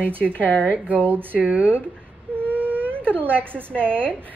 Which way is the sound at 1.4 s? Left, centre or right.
Right.